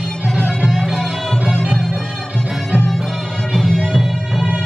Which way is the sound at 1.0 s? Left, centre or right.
Centre.